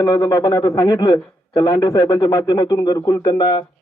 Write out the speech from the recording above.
बाबांनी आता सांगितलं का लांडे साहेबांच्या माध्यमातून घरकुल त्यांना.